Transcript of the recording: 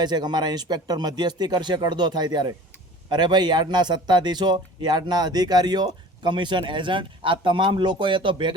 છે કે અમારા ઇન્સ્પેક્ટર મધ્યસ્થી કરશે કડદો થાય ત્યારે. અરે ભાઈ, યાર્ડના સત્તાધીશો, યાર્ડના અધિકારીઓ, કમિશન એજન્ટ, આ તમામ લોકોએ તો ભેગા.